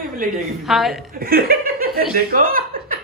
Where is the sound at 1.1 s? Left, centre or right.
Right.